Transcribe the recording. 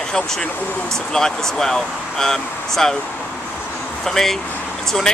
It helps you in all walks of life as well. So for me, until next